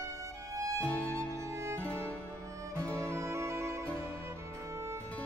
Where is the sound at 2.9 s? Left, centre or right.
Right.